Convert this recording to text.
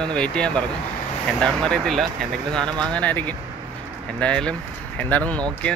ഒന്ന് വെയിറ്റ് ചെയ്യാൻ പറഞ്ഞു. എന്താണെന്ന് അറിയത്തില്ല, എന്തെങ്കിലും സാധനം വാങ്ങാനായിരിക്കും. എന്തായാലും എന്താണെന്ന് നോക്കിയതിന്.